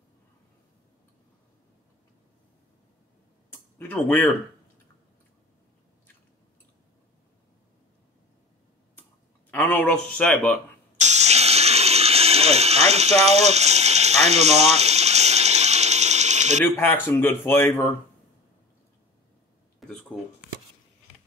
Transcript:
These are weird. I don't know what else to say, but they're like kind of sour, kind of not. They do pack some good flavor. This is cool.